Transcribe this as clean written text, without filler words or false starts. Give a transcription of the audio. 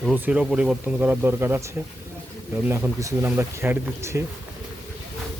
রুচিরও পরিবর্তন করার দরকার আছে, জন্য এখন কিছুদিন আমরা খ্যার দিচ্ছি।